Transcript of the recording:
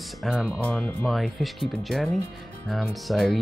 On my fishkeeping journey. So